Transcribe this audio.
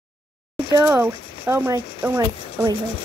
Go. Oh my, oh my, oh my god.